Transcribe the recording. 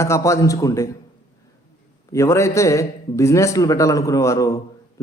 ఆపాదించుకుంటే, ఎవరైతే బిజినెస్లు పెట్టాలనుకునేవారో.